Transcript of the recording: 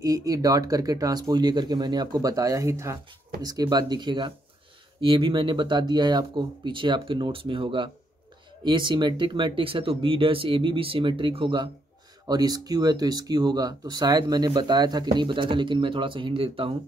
ए ए dot करके transpose लेकर के मैंने आपको बताया ही था। इसके बाद देखिएगा ये भी मैंने बता दिया है आपको, पीछे आपके नोट्स में होगा। ए सिमेट्रिक मैट्रिक्स है तो B dash A B भी सिमेट्रिक होगा, और स्क्यू है तो स्क्यू होगा। तो शायद मैंने बताया था कि नहीं बताया था, लेकिन मैं थोड़ा सा हिंट देता हूँ।